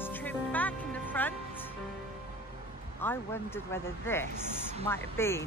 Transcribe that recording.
Trimmed back in the front. I wondered whether this might have been